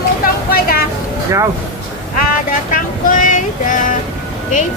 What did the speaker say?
冇當歸㗎？有。啊，the 當歸，the。